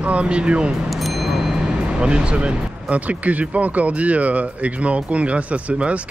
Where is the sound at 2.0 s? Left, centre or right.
Centre.